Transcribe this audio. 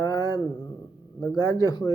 Nagarjuna.